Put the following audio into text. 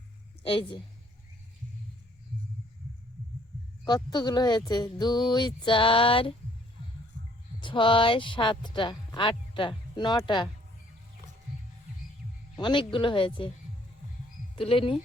এই যে কতগুলো হয়েছে, 2 4 6 7টা 8টা 9টা, অনেকগুলো হয়েছে। তুলে নি।